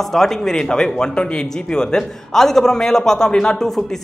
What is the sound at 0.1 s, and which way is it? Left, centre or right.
Speech, centre.